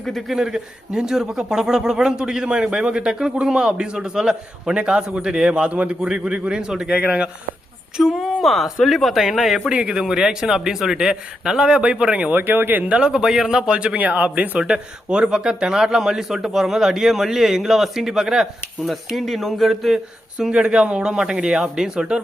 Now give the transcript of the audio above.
திக்குன்னு இருக்கு, நெஞ்சு ஒரு பக்கம் படபட படபடன்னு துடிக்குதுமா, எனக்கு பயமா இருக்கு, டக்குன்னு கொடுங்கம்மா அப்படின்னு சொல்லிட்டு சொல்ல உடனே காசு கொடுத்துட்டு மாத்து மாத்தி குறி குறி குறின்னு சொல்லிட்டு கேட்கறாங்க. சும்மா சொல்லி பார்த்தா என்ன எப்படி இருக்குது உங்க ரியாக்ஷன் அப்படின்னு சொல்லிட்டு நல்லாவே பயப்படுறீங்க. ஓகே ஓகே, இந்த அளவுக்கு பயம் இருந்தா பொழைச்சுப்பீங்க அப்படின்னு சொல்லிட்டு ஒரு பக்கம் தெனாட்டில் மல்லி சொல்லிட்டு போற மாதிரி அடியே மல்லி எங்களை சீண்டி பாக்குற, உன்னை சீண்டி நொங்கு எடுத்து சுங்கு எடுக்காம விட மாட்டேங்கடியா அப்படின்னு சொல்லிட்டு.